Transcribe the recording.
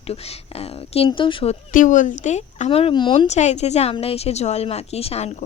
একটু। কিন্তু সত্যি বলতে আমার মন চাইছে যে আমরা এসে জল মাখি, স্নান করি।